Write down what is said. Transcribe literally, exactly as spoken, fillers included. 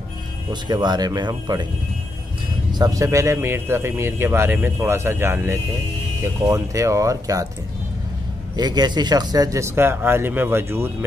उसके बारे में हम पढ़ेंगे। सबसे पहले मीर तकी मीर के बारे में थोड़ा सा जान लेते हैं कि कौन थे और क्या थे। एक ऐसी शख्सियत जिसका आलिम वजूद में।